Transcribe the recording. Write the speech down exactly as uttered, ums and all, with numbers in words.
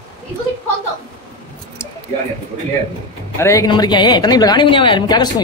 अरे एक नंबर क्या है, इतनी लगानी नहीं यार, मैं क्या कर सकूं।